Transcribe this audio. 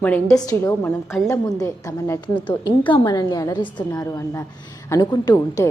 మన ఇండస్ట్రీలో మనం కళ్ళ ముందే తమ నటనతో ఇంకా మనల్ని అలరిస్తున్నారు అన్న అనుకుంటూ ఉంటే.